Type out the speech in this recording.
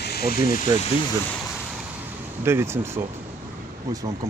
1,5 дизель, 9700. Ось вам.